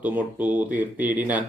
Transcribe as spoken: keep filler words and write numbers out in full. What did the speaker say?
മുട്ടു തീർത്തിടിനാൻ.